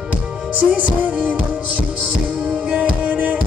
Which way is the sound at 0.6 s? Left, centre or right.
Right.